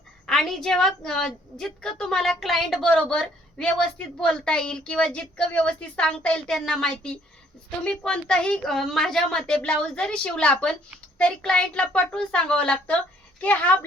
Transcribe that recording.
आणि जेव्हा जितकं तुम्हाला क्लायंट बरोबर व्यवस्थित बोलता येईल किंवा जितकं व्यवस्थित सांगता येईल त्यांना माहिती, तुम्ही कोणताही माझ्या मते ब्लाऊज जरी शिवला आपण तरी क्लायंटला पटवून सांगावं लागतं की हा.